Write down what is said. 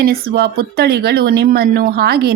ಎನಿಸುವ ಪುತ್ಥಳಿಗಳು ನಿಮ್ಮನ್ನು ಹಾಗೆ.